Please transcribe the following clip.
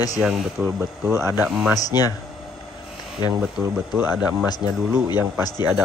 Yang betul-betul ada emasnya. Yang betul-betul ada emasnya dulu, yang pasti ada.